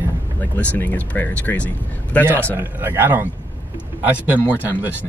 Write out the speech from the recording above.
Like listening is prayer. It's crazy. But that's awesome. Like I spend more time listening.